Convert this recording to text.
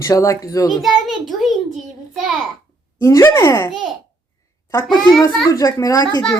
İnşallah güzel olur. Bir tane çok inceymiş ha. İnce mi? Tak bakayım nasıl duracak, merak ediyorum.